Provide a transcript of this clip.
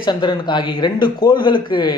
சந்திரனுக்கு ஆகிய இரண்டு கோள்களுக்கு.